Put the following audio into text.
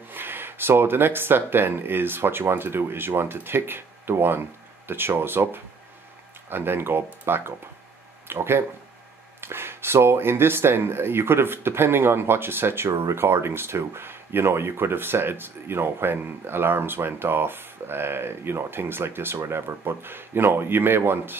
So the next step then is what you want to do is you want to tick the one that shows up and then go back up. Okay, so in this then, you could have, depending on what you set your recordings to, you could have set it, when alarms went off, things like this or whatever. But you may want